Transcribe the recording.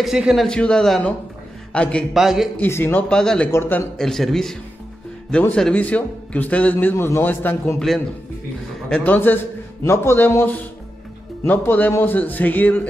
Exigen al ciudadano a que pague y si no paga le cortan el servicio, de un servicio que ustedes mismos no están cumpliendo. Entonces, no podemos seguir.